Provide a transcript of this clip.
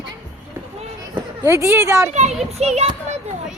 7-7 Ben bir şey yapmadım.